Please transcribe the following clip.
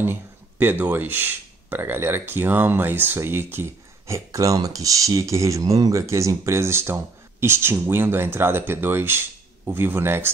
P2, para a galera que ama isso aí, que reclama, que chia, que resmunga que as empresas estão extinguindo a entrada P2, o Vivo Nex.